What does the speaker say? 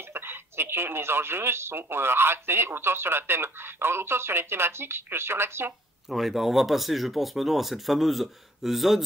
C'est que les enjeux sont ratés autant sur les thématiques que sur l'action. Oui, bah on va passer, je pense, maintenant à cette fameuse zone.